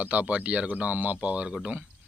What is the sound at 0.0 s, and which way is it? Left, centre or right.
Speech, right.